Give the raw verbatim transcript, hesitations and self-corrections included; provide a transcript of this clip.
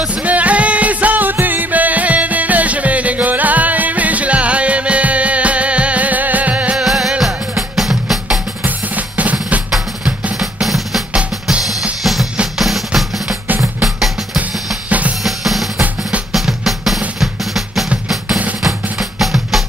اسمعي صوتي بين نجمين قولاي مش لايمين.